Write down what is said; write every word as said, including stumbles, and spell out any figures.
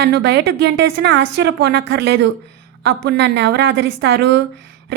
నన్ను బయటకు గెంటేసినా ఆశ్చర్యపోనక్కర్లేదు. అప్పుడు నన్ను ఎవరు ఆదరిస్తారు?